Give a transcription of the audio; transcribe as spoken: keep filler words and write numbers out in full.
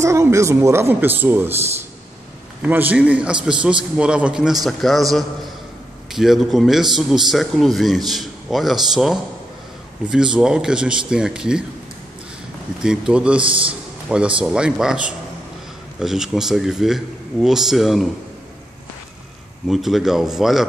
Casarão mesmo, moravam pessoas. Imagine as pessoas que moravam aqui nessa casa, que é do começo do século vinte. Olha só o visual que a gente tem aqui. E tem todas, olha só, lá embaixo a gente consegue ver o oceano. Muito legal, vale a